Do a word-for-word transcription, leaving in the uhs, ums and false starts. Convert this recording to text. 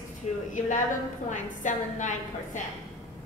To eleven point seven nine percent.